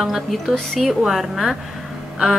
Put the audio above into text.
Banget gitu sih warna.